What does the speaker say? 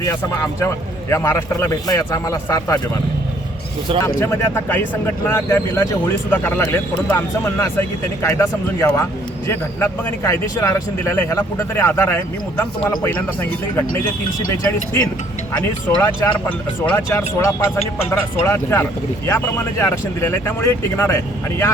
असा आमच्या या महाराष्ट्राला भेटला, याचा आम्हाला सार्थ अभिमान आहे. दुसरा आमच्यामध्ये आता काही संघटना त्या बिलाची होळी सुद्धा करायला लागलेत, परंतु आमचं म्हणणं असं आहे की त्यांनी कायदा समजून घ्यावा. जे घटनात्मक आणि कायदेशीर आरक्षण दिलेलं आहे, ह्याला कुठेतरी आधार आहे. मी मुद्दाम तुम्हाला पहिल्यांदा सांगितलं की घटनेचे 342(3) आणि 16(4), 16(4), 16(5) आणि 15, 16(4) याप्रमाणे जे आरक्षण दिलेलं आहे, त्यामुळे हे टिकणार आहे आणि या.